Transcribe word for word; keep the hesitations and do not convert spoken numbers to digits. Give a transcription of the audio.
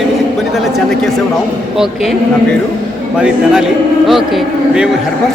Konidela Chennakesavarao. Okay. నా పేరు, మాది తెనాలి. ఓకే. మేము హెర్బల్.